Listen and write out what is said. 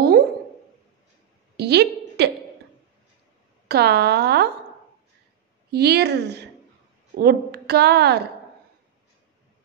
It கா இர் உட்கார்.